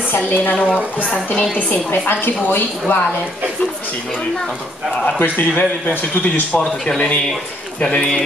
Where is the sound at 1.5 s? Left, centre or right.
Left.